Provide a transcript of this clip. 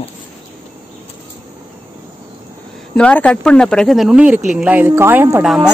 இந்த மாதிரி கட் பண்ண பிறகு இந்த நுனி இருக்கு இல்லைங்களா, இது காயம் படாமல்.